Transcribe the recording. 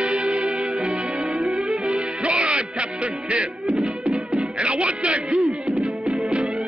Sure, I'm Captain Kidd. And I want that goose.